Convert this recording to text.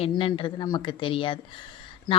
என்னன்றது நமக்கு தெரியாது.